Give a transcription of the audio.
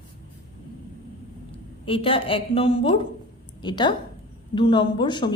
এটা 1 নম্বর, এটা 2 নম্বর।